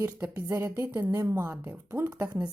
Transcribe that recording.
Повірте, підзарядити нема де. В пунктах.